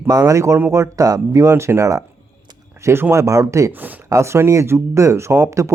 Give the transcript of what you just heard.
বাঙালি কর্মকর্তা বিমান সেনারা। সে সময় ভারতে আশ্রয় নিয়ে যুদ্ধ সমাপ্ত।